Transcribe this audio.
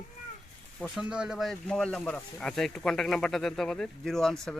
পছন্দ হলে ভাই মোবাইল নাম্বার আছে। আচ্ছা, একটু কন্ট্যাক্ট নাম্বারটা দেন তো আমাদের। 017।